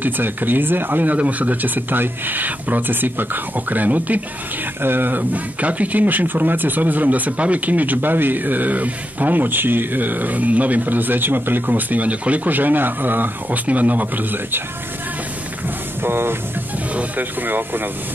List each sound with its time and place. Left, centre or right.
0.0 s speech: right
16.0 s speech: right
16.9 s speech: right